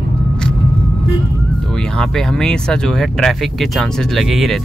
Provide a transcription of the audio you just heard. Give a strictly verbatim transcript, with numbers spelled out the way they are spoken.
तो यहाँ पे हमेशा जो है ट्रैफिक के चांसेस लगे ही रहते।